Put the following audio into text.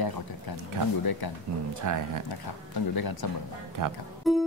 ยกออกจากกันต้องอยู่ด้วยกัน ใช่ฮะ นะครับต้องอยู่ด้วยกันเสมอ ครับ